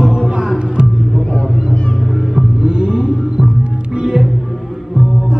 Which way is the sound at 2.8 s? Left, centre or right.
Centre.